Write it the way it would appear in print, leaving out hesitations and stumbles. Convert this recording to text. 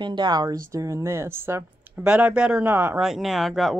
Spend hours doing this. So, but I better not right now. I've got